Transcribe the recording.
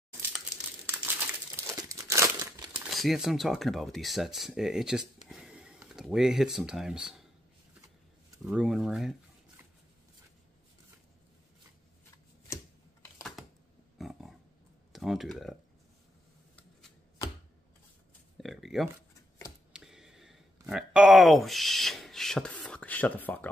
See, that's what I'm talking about with these sets. It just, the way it hits sometimes. Ruin Riot. Uh-oh. Don't do that. There we go. All right. Oh, shut the fuck up.